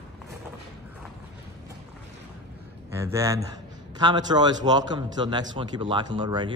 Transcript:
And then comments are always welcome. Until next one, keep it locked and loaded right here.